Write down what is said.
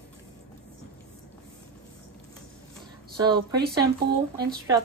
So pretty simple instructions.